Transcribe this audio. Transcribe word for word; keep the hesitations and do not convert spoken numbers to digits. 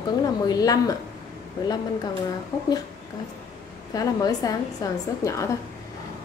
Cứng là mười lăm ạ. mười lăm bên cần khúc nha. Khá là mới sáng, sàn xước nhỏ thôi.